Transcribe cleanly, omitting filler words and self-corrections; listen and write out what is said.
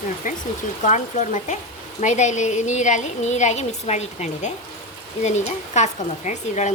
ನೋಡಿ ಫ್ರೆಂಡ್ಸ್, ಒಂಚೂರು corn flour ಮತ್ತು ಮೈದಾ ಇಲ್ಲಿ ನೀರಾಗಿ ಮಿಕ್ಸ್ ಮಾಡಿ ಇಟ್ಕೊಂಡಿದ್ದೆ. ಇದನ್ನೀಗ ಕಾಸ್ಕೊಂಬ ಫ್ರೆಂಡ್ಸ್. ಇದರೊಳಗೆ.